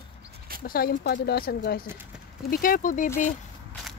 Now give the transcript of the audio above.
Basa yung padulasan, guys. You be careful, baby.